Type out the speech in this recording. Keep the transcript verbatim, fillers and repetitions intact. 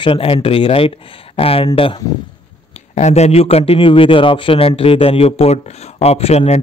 Entry, right? And, uh, and then you continue with your option entry, then you put option